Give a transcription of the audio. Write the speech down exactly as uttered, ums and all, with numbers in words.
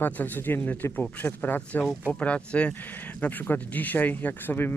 Spacer codzienny typu przed pracą, po pracy. Na przykład dzisiaj, jak sobie